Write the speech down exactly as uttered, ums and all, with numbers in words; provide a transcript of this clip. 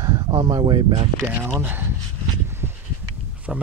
On my way back down from